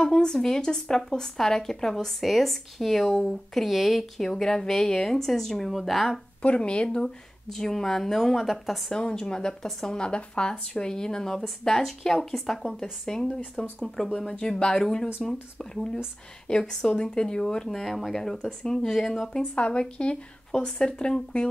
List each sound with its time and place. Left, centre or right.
0.0 s a woman's voice: centre
6.4 s speech: left
7.5 s a woman's voice: centre
9.3 s a woman's voice: centre
19.5 s speech: left